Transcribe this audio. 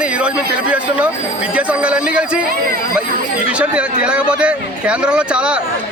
ఈ రోజు మేము తెలియజేస్తున్నాం. విద్యా సంఘాలన్నీ కలిసి ఈ విషయం తేలకపోతే కేంద్రంలో చాలా